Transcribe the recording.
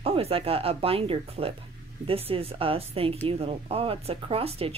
Oh, it's like a binder clip. This is us. Thank you, little. Oh, it's a cross stitch.